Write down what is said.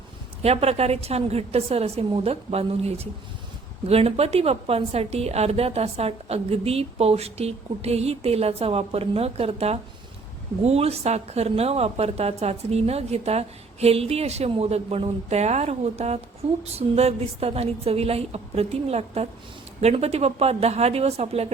या प्रकारे छान घट्टसर असे मोदक बांधून घ्यायचे. गणपती बाप्पांसाठी अर्ध्या तासात अगदी पौष्टिक, कुठेही तेलाचा वापर न करता, गूळ साखर न वापरता, चाचणी न घेता हेल्दी असे मोदक बनवून तयार होतात. खूप सुंदर दिसतात आणि चवीलाही अप्रतिम लागतात. गणपती बाप्पा 10 दिवस आपल्याकडे.